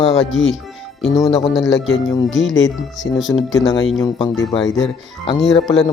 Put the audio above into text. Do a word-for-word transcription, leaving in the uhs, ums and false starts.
Mga ka-G, inuna ko nang lagyan yung gilid, sinusunod ko na ngayon yung pang divider. Ang hirap pala.